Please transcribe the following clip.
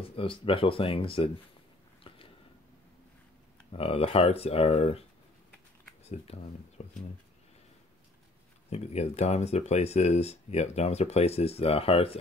Special things that the hearts are, is it diamonds, wasn't it? I think, yeah, diamonds are places. Yeah, diamonds are places. The hearts